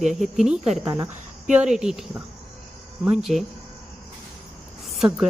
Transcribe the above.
हे तिन्ही करताना प्युरिटी ठेवा, म्हणजे सगळं.